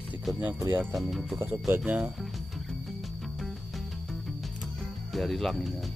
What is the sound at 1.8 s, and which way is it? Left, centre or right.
Speech, right.